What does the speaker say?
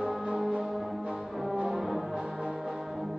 (no speech)